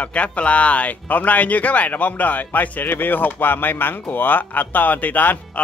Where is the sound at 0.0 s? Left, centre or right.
Left.